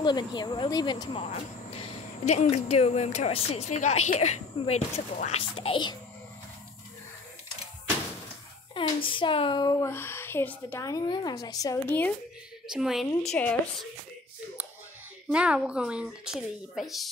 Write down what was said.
Living here. We're leaving tomorrow. I didn't do a room tour as soon as we got here. We waited till the last day. And so, here's the dining room, as I showed you. Some random chairs. Now we're going to the base.